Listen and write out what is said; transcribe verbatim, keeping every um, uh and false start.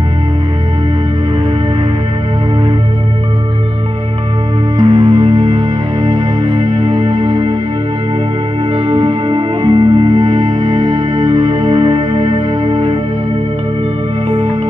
(no speech)